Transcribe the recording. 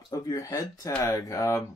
Of your head tag.